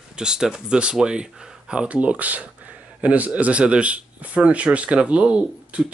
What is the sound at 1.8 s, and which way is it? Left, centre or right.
Speech, right.